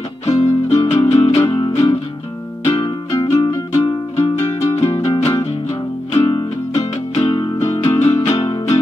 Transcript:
(no speech)